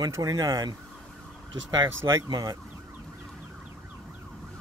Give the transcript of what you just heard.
129, just past Lakemont.